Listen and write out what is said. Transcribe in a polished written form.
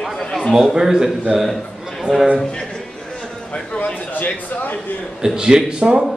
Mulvers, I did that. Piper wants a jigsaw? A jigsaw?